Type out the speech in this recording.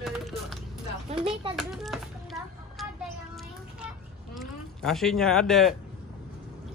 Nanti dulu, kenapa ada yang lengket? Nasinya ada.